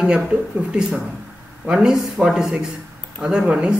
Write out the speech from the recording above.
Up to 57. One is 46, other one is